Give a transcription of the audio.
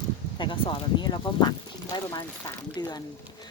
ใส่กระสอบแบบนี้เราก็หมักทิ้งไว้ประมาณ 3 เดือน